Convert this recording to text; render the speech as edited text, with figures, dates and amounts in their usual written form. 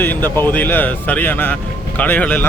இந்த பகுதியில் சரியான கடைகள் எல்லாம்.